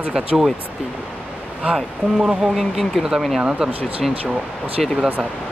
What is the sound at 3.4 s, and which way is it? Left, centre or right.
Speech, right.